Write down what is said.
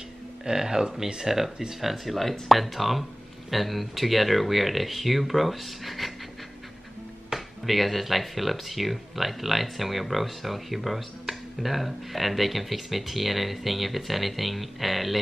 Helped me set up these fancy lights, and Tom, and together we are the Hue Bros. Because it's like Philips Hue, like the lights, and we are bros, so Hue Bros. Duh. And they can fix me tea and anything if it's anything.